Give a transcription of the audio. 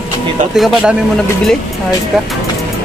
Buti ka pa, dami mo nabibili. Ayos ka.